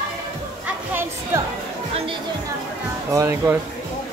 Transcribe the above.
I can't stop. I'm doing another. All right, then go.